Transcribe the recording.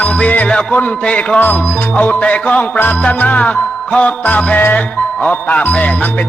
งเพแล้วคนเทคลอง เอาแต่ของปรารถนาขอบตาแพ้ขอบตาแพ้นั้นเป็น